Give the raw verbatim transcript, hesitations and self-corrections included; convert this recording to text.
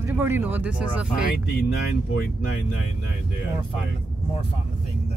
Everybody know this is a fake. ninety-nine point nine nine nine they are More fun, fake. More fun thing.